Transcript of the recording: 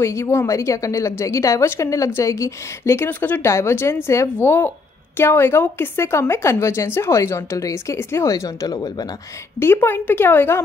होएगी वो हमारी क्या करने लग जाएगी, डाइवर्ज करने लग जाएगी। लेकिन उसका जो डाइवर्जेंस है वो क्या होएगा, वो किससे कम है, कन्वर्जेंस है हॉरिजॉन्टल रेज के, इसलिए हॉरिजॉन्टल ओवल बना। डी पॉइंट पे क्या होएगा,